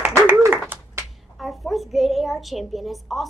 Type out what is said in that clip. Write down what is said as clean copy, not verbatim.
Our fourth grade AR champion has also